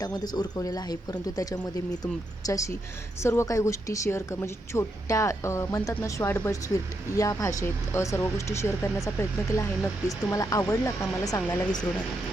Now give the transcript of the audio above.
मिनिटामध्येच उरकवलेला आहे, परंतु त्याच्यामध्ये मी तुमच्याशी सर्व काही गोष्टी शेअर म्हणजे छोट्या म्हणतात ना short but sweet या भाषेत सर्व गोष्टी शेअर करण्याचा प्रयत्न केला आहे. नक्कीच तुम्हाला आवडला का मला सांगायला विसरू नका.